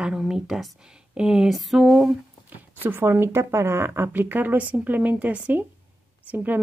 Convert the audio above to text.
Aromitas. Su formita para aplicarlo es simplemente así. Simplemente.